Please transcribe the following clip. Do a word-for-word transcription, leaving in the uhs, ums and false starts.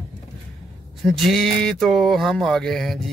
जी। तो हम आ गए हैं जी।